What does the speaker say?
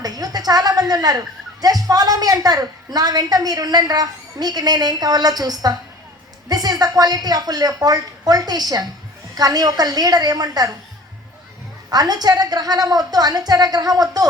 Youth చాలా మంది ఉన్నారు. Just follow me అంటారు. నా వెంట మీరు ఉండండి రా, మీకు నేనేం కావాలో చూస్తా. This is the quality of politician. కానీ ఒక లీడర్ ఏమంటారు? అనుచర గ్రహణం వద్దు, అనుచర గ్రహం వద్దు.